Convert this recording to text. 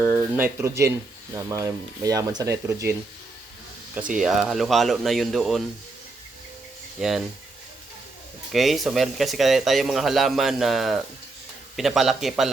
Nitrogen, na mayaman sa nitrogen. Kasi halo-halo na yun doon. Yan. Okay, so meron kasi tayo mga halaman na pinapalaki pa.